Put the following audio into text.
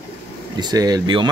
Dice el Biomar.